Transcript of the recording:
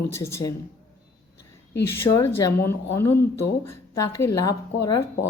পৌঁছেছেন। ঈশ্বর যেমন অনন্ত, তাকে লাভ করার পথ।